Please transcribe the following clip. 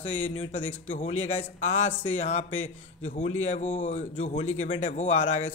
तो ये न्यूज़ पर देख सकते हो होली है गाइस, आज से यहाँ पे जो होली है वो जो होली के इवेंट है वो आ रहा है।